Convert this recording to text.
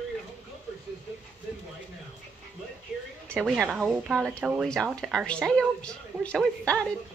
So we have a whole pile of toys all to ourselves. We're so excited.